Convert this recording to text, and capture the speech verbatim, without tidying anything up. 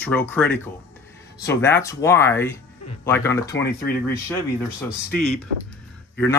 Real critical. So that's why, like on a twenty-three degree Chevy, they're so steep. You're not